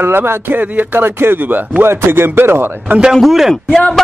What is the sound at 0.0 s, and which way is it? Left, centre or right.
Speech, right.